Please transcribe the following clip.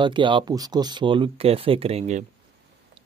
कि आप उसको सॉल्व कैसे करेंगे।